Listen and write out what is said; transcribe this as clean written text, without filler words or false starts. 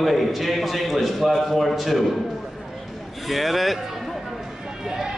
James English, platform 2. Get it?